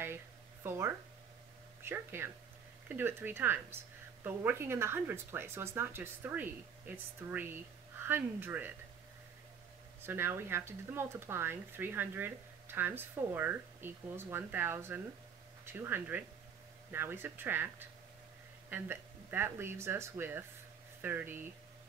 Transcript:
4? Sure can. Can do it 3 times. But we're working in the hundreds place, so it's not just 3, it's 300. So now we have to do the multiplying. 300 times 4 equals 1,200. Now we subtract, and that leaves us with 30.